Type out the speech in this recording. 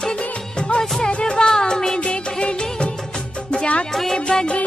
ओ सरवा में देख ली जाके बगी।